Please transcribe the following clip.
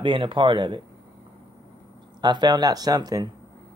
Being a part of it. I found out something.